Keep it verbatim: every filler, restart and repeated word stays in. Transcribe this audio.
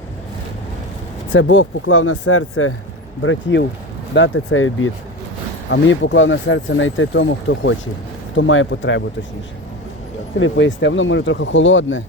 Це Бог поклав на серце братів дати цей обід. А мені поклав на серце знайти тому, хто хоче, хто має потребу, точніше. Собі поїсте, воно може трохи холодне.